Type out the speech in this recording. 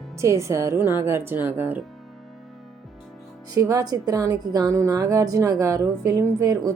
చేశారు నాగార్జున గారు. శివ చిత్రానికి గాను నాగార్జున గారు ఫిల్మ్ఫేర్.